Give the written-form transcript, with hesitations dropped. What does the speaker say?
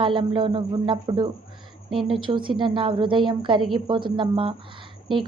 కాలంలో నువ్వున్నప్పుడు నిన్ను చూసిన నా హృదయం కరిగిపోతుందమ్మా. నీకు.